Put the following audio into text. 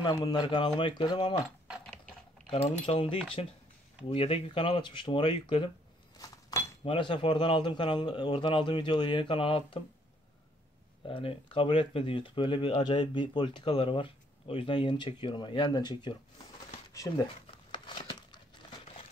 Ben bunları kanalıma yükledim ama kanalım çalındığı için bu yedek bir kanal açmıştım. Oraya yükledim. Maalesef oradan aldığım videoları yeni kanala attım. Yani kabul etmedi YouTube. Öyle bir acayip bir politikaları var. O yüzden yeni çekiyorum ben. Yeniden çekiyorum. Şimdi.